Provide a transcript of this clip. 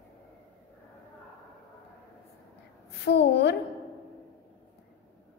4.